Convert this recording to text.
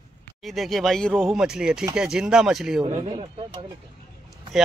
ये देखिए भाई, ये रोहू मछली है, ठीक है, जिंदा मछली होगी।